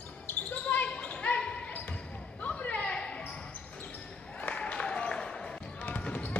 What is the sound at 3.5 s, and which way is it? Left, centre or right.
Basketball bounce, left.